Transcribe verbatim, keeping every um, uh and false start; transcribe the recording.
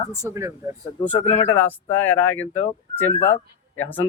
দুশো কিলোমিটার। দুশো কিলোমিটার রাস্তা এরা কিন্তু চেম্বার হাসান।